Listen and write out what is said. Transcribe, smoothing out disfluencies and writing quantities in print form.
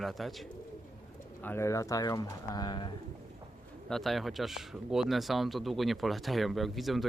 Latać, ale latają, chociaż głodne są, to długo nie polatają, bo jak widzą to